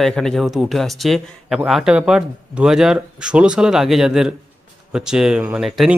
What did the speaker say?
এখানে যেহেতু উঠে আসছে। এবং আরেকটা ব্যাপার, 2016 সালের আগে যাদের হচ্ছে মানে ট্রেনিং।